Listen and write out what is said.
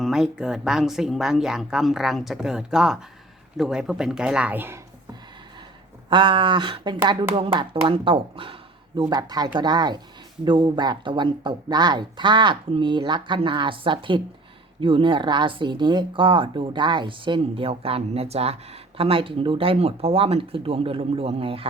ไม่เกิดบางสิ่งบางอย่างกำลังจะเกิดก็ ดูไว้เพื่อเป็น guideline เป็นการดูดวงแบบตะวันตก ดูแบบไทยก็ได้ ดูแบบตะวันตกได้ ถ้าคุณมีลัคนาสถิตอยู่ในราศีนี้ก็ดูได้เช่นเดียวกันนะจ๊ะทำไมถึงดูได้หมด เพราะว่ามันคือดวงโดยรวมๆไงคะ